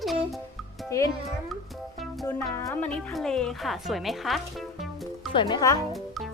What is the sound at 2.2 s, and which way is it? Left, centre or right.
Speech, centre.